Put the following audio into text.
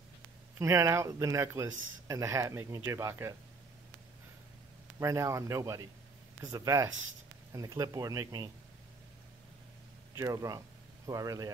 From here on out, the necklace and the hat make me Jay Baca. Right now, I'm nobody, because the vest and the clipboard make me Gerald Rump, who I really am.